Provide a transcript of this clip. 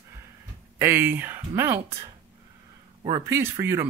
A mount or a piece for you to